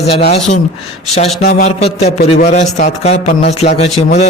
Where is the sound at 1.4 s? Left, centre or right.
Left.